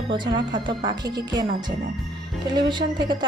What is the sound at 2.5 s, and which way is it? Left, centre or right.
Speech, centre.